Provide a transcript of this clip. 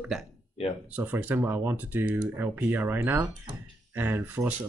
That. Yeah. So for example, I want to do LPR right now, and force.